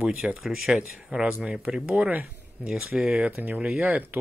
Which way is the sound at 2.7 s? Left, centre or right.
Centre.